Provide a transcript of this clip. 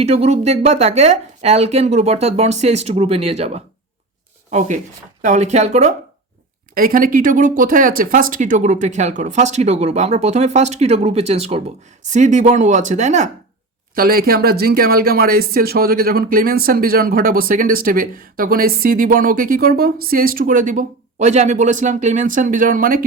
কিটো গ্রুপ দেখবা, তাকে অ্যালকেন গ্রুপ অর্থাৎ বন্ড CH2 গ্রুপে নিয়ে যাবা। ওকে, তাহলে খেয়াল করো এইখানে কিটো গ্রুপ কোথায় আছে? ফার্স্ট কিটো গ্রুপে খেয়াল করো, ফার্স্ট কিটো গ্রুপ, আমরা প্রথমে ফার্স্ট কিটো গ্রুপে চেঞ্জ করব। সি ডি বন্ড ও আছে, তাই না? তাহলে একে আমরা জিঙ্ক অ্যামালগাম আর HCl সহযোগে যখন ক্লেমেনসন বিজারণ ঘটাবো সেকেন্ড স্টেপে, তখন এই সি ডি বন্ড ওকে কি করবো? CH2 করে দিব। ওই যে আমি বলেছিলাম ক্লেমেনসন বিজারণ মানে।